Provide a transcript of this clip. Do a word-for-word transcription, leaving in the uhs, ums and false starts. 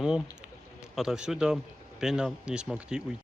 Отовсюду пена не смогти уйти.